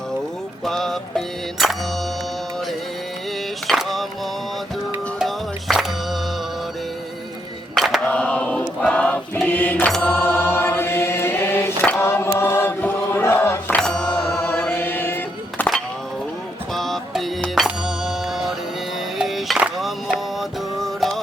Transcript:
পাপি নরে সমদূর স্বরে। পাপি নরে সমদূর স্বরে। পাপি নরে সমদূর।